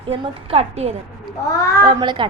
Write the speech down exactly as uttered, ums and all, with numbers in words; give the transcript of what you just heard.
നമുക്ക് കട്ട് ചെയ്ത് അപ്പോൾ നമ്മൾ.